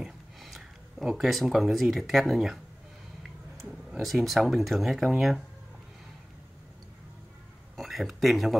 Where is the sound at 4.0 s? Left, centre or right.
Centre.